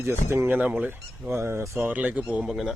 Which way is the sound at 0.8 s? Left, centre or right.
Right.